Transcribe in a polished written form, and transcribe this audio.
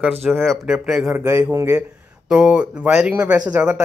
जो है अपने अपने घर गए होंगे। तो वायरिंग में वैसे ज़्यादा।